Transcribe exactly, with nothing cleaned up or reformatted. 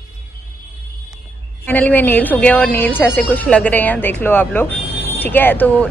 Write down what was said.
Finally मेरे nails हो गए और नेल्स ऐसे कुछ लग रहे हैं, देख लो आप लोग, ठीक है। तो।